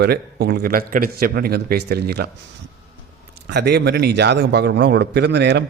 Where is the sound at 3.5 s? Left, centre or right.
Right.